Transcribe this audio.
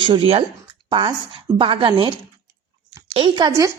Real. 5, বাগানের। এই কাজের।